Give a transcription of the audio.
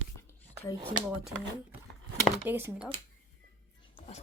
잘 익힌 것 같으니 떼겠습니다.